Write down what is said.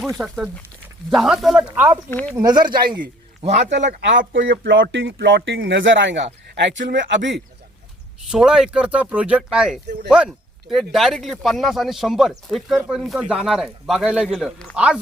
बघू शकता, जहां तक आपकी नजर जाएंगी, वहां तक आपको ये प्लॉटिंग प्लॉटिंग नजर आएगा. ॲक्च्युअल में अभी 16 एकरचा प्रोजेक्ट आहे, पण ते डायरेक्टली 50 आणि 100 एकर पर्यंत जाणार आहे. बघायला गेलं आज.